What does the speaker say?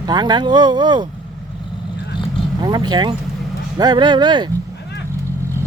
ถังถังโอ้โอ้ ถังน้ำแข็ง เลยไปเลยไปเลย